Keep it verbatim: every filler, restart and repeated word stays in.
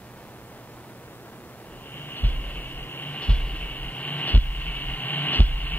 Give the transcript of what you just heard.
(no speech)